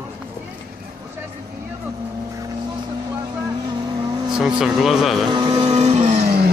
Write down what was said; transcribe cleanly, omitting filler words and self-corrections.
Участники едут, солнце в глаза. Солнце в глаза, да?